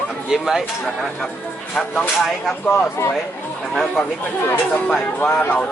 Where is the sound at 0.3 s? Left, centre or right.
Centre.